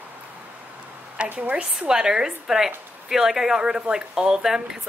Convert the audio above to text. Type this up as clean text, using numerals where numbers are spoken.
I can wear sweaters, but I feel like I got rid of like all of them because